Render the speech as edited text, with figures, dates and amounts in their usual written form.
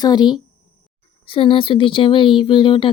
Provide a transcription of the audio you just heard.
Sorry, सणासुदीच्या वेळी video.